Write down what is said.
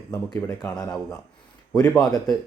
നമുക്കിവിടെ കാണാനാവുക. ഒരു ഭാഗത്ത്